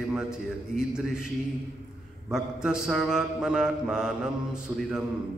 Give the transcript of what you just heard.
Matya Idrishi Bhakta Sarvatmanatmanam Suridam.